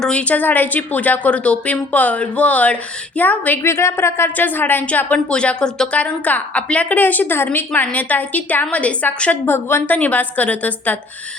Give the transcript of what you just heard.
रुईच्या झाडाची पूजा करतो, पिंपळ, वड या वेगवेगळ्या प्रकारच्या झाडांची आपण पूजा करतो. कारण का आपल्याकडे अशी धार्मिक मान्यता आहे की त्यामध्ये साक्षात भगवंत निवास करत असतात.